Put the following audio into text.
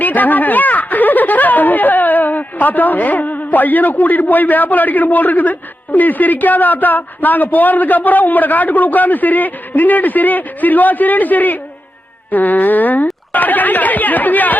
ஆத்தா, பையனை கூட்டிட்டு போய் வேப்பல அடிக்கணும் போல் இருக்குது. நீ சிரிக்காத ஆத்தா. நாங்க போறதுக்கு அப்புறம் உம்மோட காட்டுக்குள்ள உட்கார்ந்து சிரி, நின்னுட்டு சிரி, சிரியோ சிரின்னு சிரி. அடிக்காதீங்க. நிறுத்துங்கய்யா.